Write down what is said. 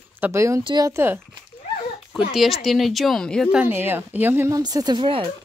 Ta bëj unë ty atë? Kur ti je ti në gjumë, jo tani, jo. Jo mi mam se të vret.